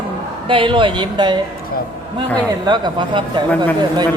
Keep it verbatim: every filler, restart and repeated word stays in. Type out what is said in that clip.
ได้รอยยิ้มได้ ครับ เมื่อไม่เห็นแล้วกับประทับใจ มันมัน ก็เกิดรอย มัน